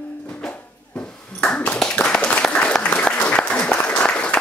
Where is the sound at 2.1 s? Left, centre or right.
Centre.